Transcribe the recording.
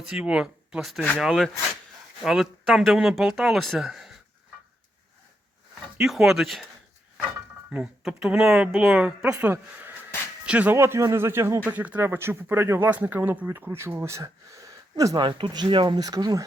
Цій во пластині, але там, де воно болталося, і ходить. Ну, тобто воно було просто. Чи завод його не затягнув так, як треба, чи у попереднього власника воно повідкручувалося. Не знаю, тут вже я вам не скажу.